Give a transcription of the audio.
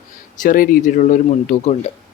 ചെറിയ രീതിയിലുള്ളൊരു മുൻതൂക്കമുണ്ട്.